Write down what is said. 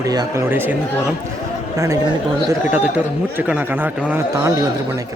ஆக்களோடய சேர்ந்து போகிறோம். நான் நினைக்கிறேன் இப்போ வந்துட்டு கிட்டத்தட்ட ஒரு நூற்றுக்கணக்கான ஆட்களை நாங்கள் தாண்டி வந்துட்டு நினைக்கிறேன்.